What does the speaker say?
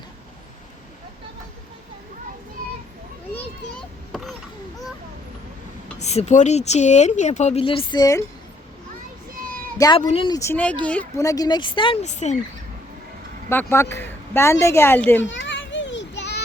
Spor için yapabilirsin. Gel bunun içine gir. Buna girmek ister misin? Bak bak, ben de geldim.